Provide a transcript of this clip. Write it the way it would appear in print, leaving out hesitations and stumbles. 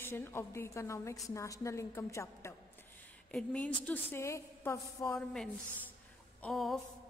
Of the economics national income chapter. It means to say performance of